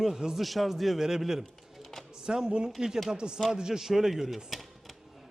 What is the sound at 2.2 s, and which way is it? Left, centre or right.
A man's voice, centre.